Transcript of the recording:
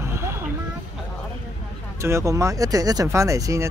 仲有個 market，一陣一陣翻嚟先。